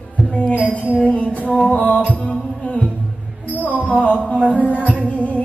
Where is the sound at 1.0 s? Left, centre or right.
Left.